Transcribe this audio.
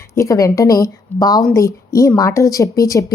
ఇక వెంటనే బాగుంది ఈ మాటలు చెప్పి చెప్పి.